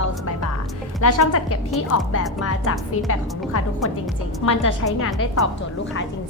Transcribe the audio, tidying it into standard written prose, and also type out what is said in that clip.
สบายบ่า และช่องจัดเก็บที่ออกแบบมาจาก feedback ของลูกค้าทุกคนจริง ๆ มันจะใช้งานได้ตอบโจทย์ลูกค้าจ